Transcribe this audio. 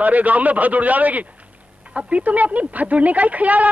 सारे गांव में भद उड़ जाएगी। अब भी तुम्हें अपनी भदुड़ने का ही ख्याल।